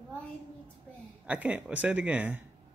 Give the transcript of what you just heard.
Fly me to bed. I can't say it again.